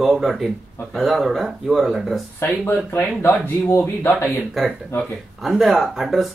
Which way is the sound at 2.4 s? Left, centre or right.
Left.